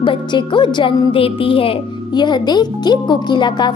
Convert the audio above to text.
बच्चे को जन्म देती है। यह देख के कोकिला का।